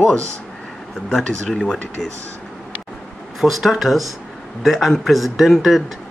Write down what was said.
Was, that is really what it is. For starters, the unprecedented